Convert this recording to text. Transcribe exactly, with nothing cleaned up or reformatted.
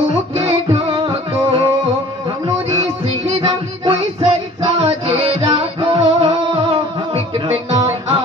বুকে ঢাকো, নুরি সেহরা ওই সরতাজে রাখো, মিটবে না।